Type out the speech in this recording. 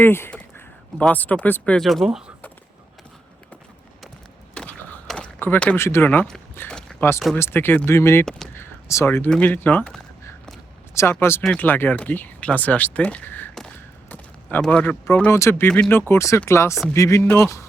Bus stoppage পেয়ে যাব, খুব একটা বেশি দূরে না। বাস স্টপেজ থেকে 2 minute, sorry 2 minute না, 4-5 মিনিট লাগে আর কি ক্লাসে আসতে। আবার প্রবলেম হচ্ছে বিভিন্ন কোর্সের ক্লাস বিভিন্ন।